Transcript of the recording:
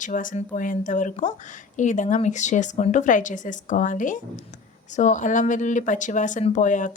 పచ్చివాసన పోయేంత వరకు ఈ విధంగా మిక్స్ చేసుకుంటూ ఫ్రై చేసేసుకోవాలి. సో అల్లం వెల్లుల్లి పచ్చివాసన పోయాక.